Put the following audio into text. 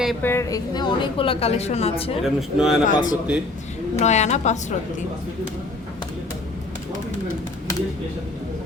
টাইপের এখানে অনেকগুলো কালেকশন আছে। এটা 9 আনা 5 রত্তি। 9 আনা 5 রত্তি।